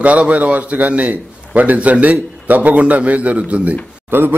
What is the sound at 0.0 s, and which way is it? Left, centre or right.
A man's voice, right.